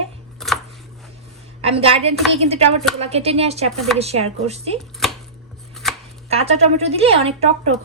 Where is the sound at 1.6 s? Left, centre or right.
Centre.